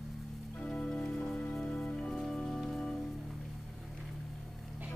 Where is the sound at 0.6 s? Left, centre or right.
Centre.